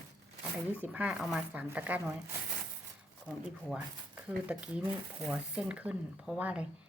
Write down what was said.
อันละ25เอามาสามตะกร้าน้อย ของอีผัว คือตะกี้นี่ผัวเส้นขึ้น เพราะว่าอะไร